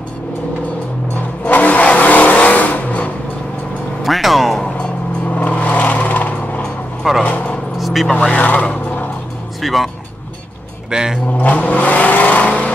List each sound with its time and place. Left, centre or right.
1.4 s vehicle: left
4.0 s vehicle: centre
4.7 s vehicle: left
7.2 s a sound: left
7.8 s vehicle: centre
8.1 s speech: centre
8.4 s a sound: left
9.6 s music: centre
10.9 s speech: centre
11.3 s vehicle: left